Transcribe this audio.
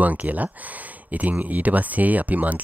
කියලා. ඉතින් ඊට පස්සේ අපි.